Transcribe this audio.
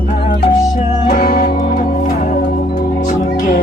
ภาพฉัน ฉันเก็